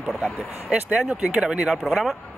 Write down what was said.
Importante. Este año, quien quiera venir al programa,